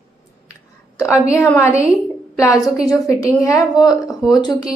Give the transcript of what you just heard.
तो अब ये हमारी प्लाजो की जो फिटिंग है वो हो चुकी।